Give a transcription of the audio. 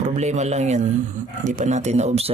Problema lang yan, hindi pa natin na-observe.